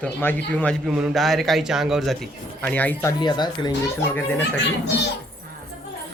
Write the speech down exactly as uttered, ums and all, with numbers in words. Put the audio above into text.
माझी पिऊ, माझी पिऊ म्हणून डायरेक्ट आईच्या अंगावर जाते. आणि आई चालली आता तिला इंजेक्शन वगैरे देण्यासाठी.